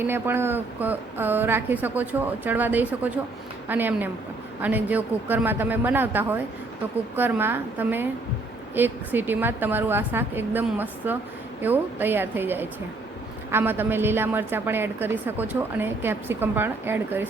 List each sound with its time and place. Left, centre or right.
0.0 s a woman's voice: centre